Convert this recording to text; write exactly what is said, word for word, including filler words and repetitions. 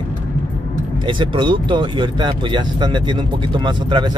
ese producto, y ahorita pues ya se están metiendo un poquito más otra vez.